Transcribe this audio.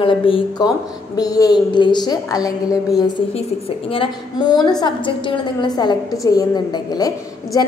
BCom, BA English അല്ലെങ്കിൽ BSc physics, ഇങ്ങനെ മൂന്ന് സബ്ജക്റ്റുകൾ നിങ്ങൾ സെലക്ട് ചെയ്യുന്നുണ്ടെങ്കിൽ.